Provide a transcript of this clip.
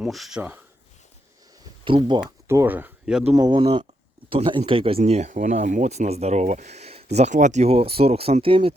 Моща. Труба теж. Я думав, вона тоненька якась, ні, вона моцна, здорова. Захват його 40 см.